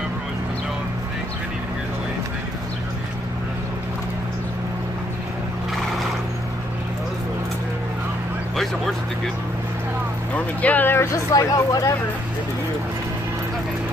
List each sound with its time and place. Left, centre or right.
10.3 s speech: centre
11.3 s speech: left